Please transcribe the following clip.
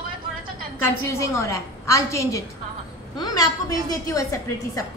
थोड़ा सा कंफ्यूजिंग हो रहा है। I change it. मैं आपको भेज देती हूँ सेपरेटली सबको।